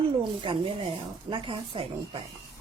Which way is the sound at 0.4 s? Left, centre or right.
Right.